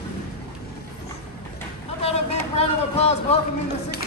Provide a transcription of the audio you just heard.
How about a big round of applause welcoming the